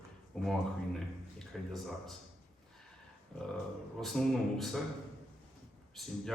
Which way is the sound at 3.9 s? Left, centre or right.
Centre.